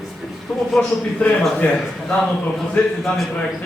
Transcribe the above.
Тому прошу підтримати дану пропозицію, даний проект.